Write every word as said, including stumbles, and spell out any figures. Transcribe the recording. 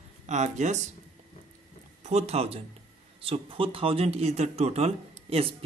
R S four thousand. So four thousand is the total S P.